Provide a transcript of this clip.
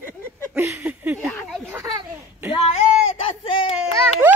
I got it. Yeah, hey, that's it.